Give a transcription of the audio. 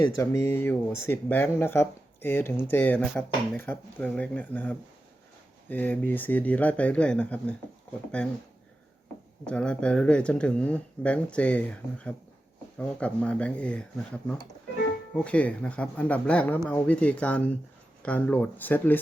จะมีอยู่ 10 แบงค์นะครับ A ถึง J นะครับ เห็นไหมครับ ตัวเล็กเนี่ยนะครับ A B C D ไล่ไปเรื่อยนะครับเนี่ยกดแบงค์ จะไล่ไปเรื่อยๆ จนถึงแบงค์ J นะครับ แล้วก็กลับมาแบงค์ A นะครับเนาะ โอเคนะครับ อันดับแรกนะครับเอาวิธีการโหลด set list.